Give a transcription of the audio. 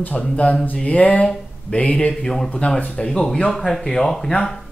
전단지의 메일의 비용을 부담할 수 있다. 이거 의역할게요. 그냥.